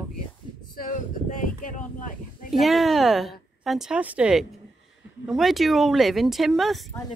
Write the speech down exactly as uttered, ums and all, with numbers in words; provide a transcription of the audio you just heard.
So they get on like... They Yeah, fantastic. And where do you all live? In Teignmouth? I live